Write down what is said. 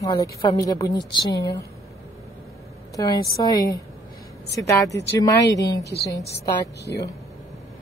Olha que família bonitinha. Então é isso aí. Cidade de Mairinque, gente, está aqui, ó.